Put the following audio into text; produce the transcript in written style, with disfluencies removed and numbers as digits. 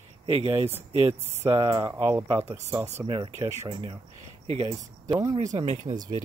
Hey guys, it's all about the salsa Marrakesh right now. Hey guys, the only reason I'm making this video